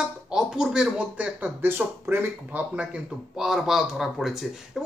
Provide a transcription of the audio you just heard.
অপূর্বের মধ্যে একটা দেশপ্রেমিক ভাবনা কিন্তু বারবার ধরা পড়েছে। এবং